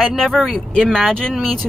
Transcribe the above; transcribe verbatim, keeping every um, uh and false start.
I never imagined me to.